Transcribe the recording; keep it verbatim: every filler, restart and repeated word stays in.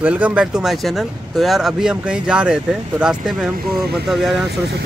Welcome back to my channel. तो यार अभी हम कहीं जा रहे थे तो रास्ते में हमको मतलब यार यहाँ सरस्वती।